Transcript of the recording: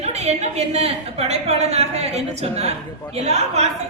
என்னுடைய எண்ணம் என்ன படைப்பாளனாக என்று சொன்னால், எல்லா வார்த்தை.